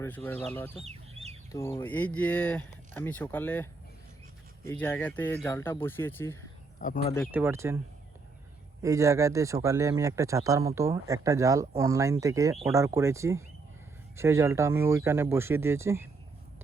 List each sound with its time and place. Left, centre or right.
0.3 s speech: centre
0.9 s chicken: right
1.5 s speech: centre
6.7 s speech: left
7.3 s a man's voice: centre
8.8 s a man's voice: centre